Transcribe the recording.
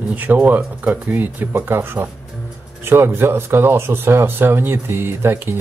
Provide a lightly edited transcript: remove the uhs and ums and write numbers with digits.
Ничего, как видите, пока что. Человек сказал, что сравнит, и так и не.